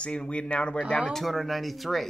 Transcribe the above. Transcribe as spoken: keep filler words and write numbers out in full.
See, we now we're down to two hundred ninety-three.